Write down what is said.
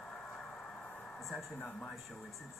It's actually not my show. It's